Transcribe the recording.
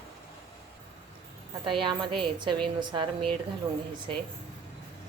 आता यामध्ये चवीनुसार मीठ घालून घ्यायचं आहे.